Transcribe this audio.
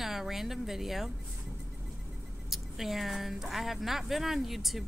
A random video, and I have not been on YouTube.